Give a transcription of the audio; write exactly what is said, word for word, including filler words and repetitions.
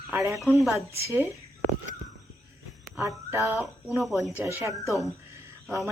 আর এখন বাজছে আটটা উনপঞ্চাশ একদম।